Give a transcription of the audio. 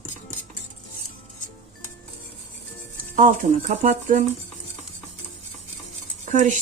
Altını kapattım.